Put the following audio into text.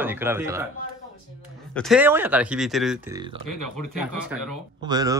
に比べたら。低音やから響いてるっていうの。え、だからこれ低下やろ。